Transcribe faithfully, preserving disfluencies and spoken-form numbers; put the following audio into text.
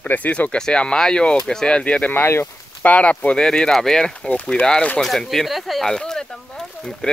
Preciso que sea mayo o que sea el diez de mayo para poder ir a ver o cuidar o consentir. Ni trece de octubre tampoco.